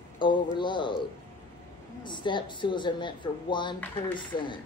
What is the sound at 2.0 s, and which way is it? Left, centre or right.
Speech, centre.